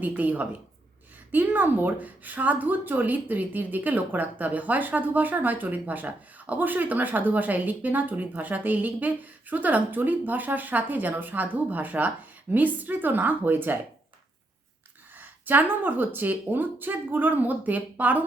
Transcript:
দিতেই হবে। 3 নম্বর, সাধু চলিত রীতির দিকে লক্ষ্য রাখতে হবে। হয় সাধু ভাষা নয় চলিত ভাষা। অবশ্যই তোমরা সাধু ভাষায় লিখবে না, চলিত ভাষাতেই লিখবে। সুতরাং চলিত ভাষার সাথে যেন সাধু ভাষা মিশ্রিত না হয়ে যায়। 4 নম্বর হচ্ছে অনুচ্ছেদগুলোর মধ্যে।